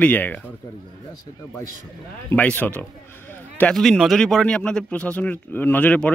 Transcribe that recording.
জায়গা, সরকারি জায়গা, সেটা 22 শতক। 22 শতক। তো এতদিন নজরই পড়েনি আপনাদের, প্রশাসনের নজরে পড়ে?